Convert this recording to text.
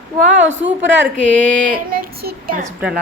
வா, சூப்பராக இருக்கே. அழைச்சிட்டாளா?